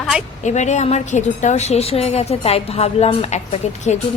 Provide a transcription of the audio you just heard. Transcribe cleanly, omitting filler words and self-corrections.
এবারে আমার খেজুরটাও শেষ হয়ে গেছে, তাই ভাবলাম এক প্যাকেট খেজুর।